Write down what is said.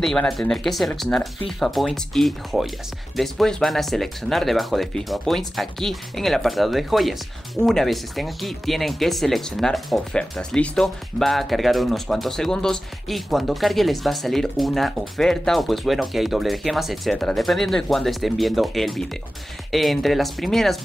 Y van a tener que seleccionar FIFA Points y joyas. Después van a seleccionar debajo de FIFA Points aquí en el apartado de joyas. Una vez estén aquí, tienen que seleccionar ofertas. Listo, va a cargar unos cuantos segundos y cuando cargue les va a salir una oferta o pues bueno, que hay doble de gemas, etcétera, dependiendo de cuándo estén viendo el video. Entre las primeras